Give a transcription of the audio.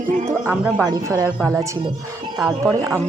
কিন্তু আমরা বাড়ি ফেরার পালা ছিল। তারপরে।